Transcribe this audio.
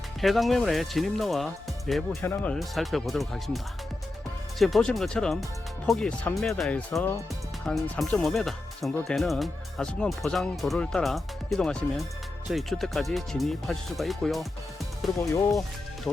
해당 매물의 진입로와 외부 현황을 살펴보도록 하겠습니다. 지금 보시는 것처럼 폭이 3m에서 한 3.5m 정도 되는 아스콘 포장도로를 따라 이동하시면 저희 주택까지 진입하실 수가 있고요. 그리고 요